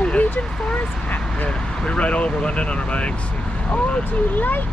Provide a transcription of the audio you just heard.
Norwegian Forest Pack. Yeah, we ride all over London on our bikes. Oh, do you like